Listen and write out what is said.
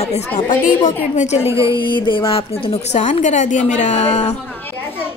वापस पापा की ही पॉकेट में चली गई। देवा आपने तो नुकसान करा दिया मेरा।